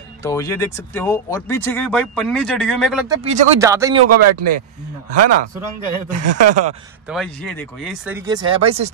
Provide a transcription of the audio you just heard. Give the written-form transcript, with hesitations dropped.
तो ये देख सकते हो। और पीछे की भी भाई पन्नी चढ़ी हुई है, मेरे को लगता है पीछे कोई जाता ही नहीं होगा बैठने, है ना, सुरंग है तो। तो भाई ये देखो, ये इस तरीके से है भाई सिस्टम।